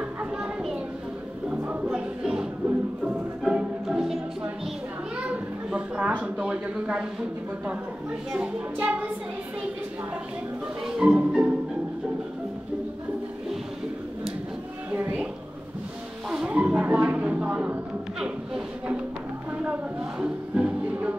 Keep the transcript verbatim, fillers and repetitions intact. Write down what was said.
Aš noriu mėlyną. Va, prašom, ta uodega gali būti va tokia. Gerai. Čia bus jisai biškį pakritęs. Gerai? Ar nori geltono? Man gal Ir.